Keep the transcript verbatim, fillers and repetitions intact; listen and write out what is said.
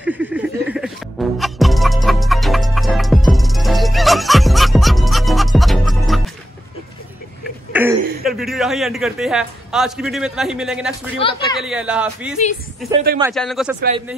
Video यहाँ ही and करते हैं। आज की वीडियो में इतना ही, मिलेंगे नेक्स्ट वीडियो में, तब तक के लिए अल्लाह हाफिज़। जिसने अभी तक हमारे चैनल को सब्सक्राइब नहीं।